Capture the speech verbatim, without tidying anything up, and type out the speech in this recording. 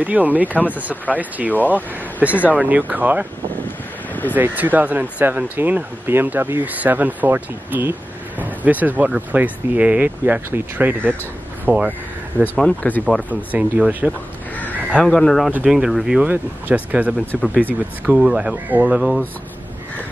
Video may come as a surprise to you all. This is our new car. It's a two thousand seventeen B M W seven forty e. This is what replaced the A eight. We actually traded it for this one because we bought it from the same dealership. I haven't gotten around to doing the review of it just because I've been super busy with school. I have O levels.